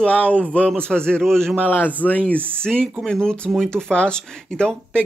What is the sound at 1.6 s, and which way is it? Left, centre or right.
Speech, left.